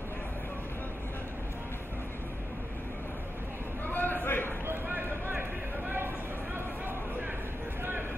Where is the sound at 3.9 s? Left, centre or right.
Left.